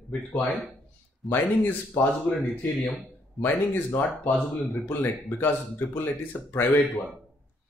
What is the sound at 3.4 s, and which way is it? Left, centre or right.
Speech, left.